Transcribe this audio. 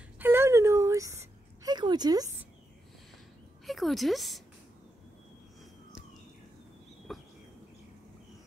Hello, Nanos. Hey, gorgeous. Hey, gorgeous.